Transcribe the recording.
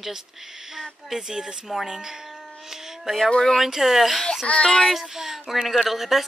Just busy this morning. But yeah, we're going to some stores. We're gonna go to the Best.